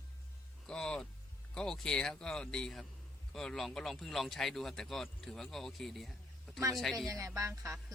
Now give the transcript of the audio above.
ก็โอเคครับก็ดีครับ ก็ลองเพิ่งลองใช้ดูครับ แต่ก็ถือว่าก็โอเคดีฮะก็มัน ถือว่าใช้ดี เป็นยังไงบ้างคะ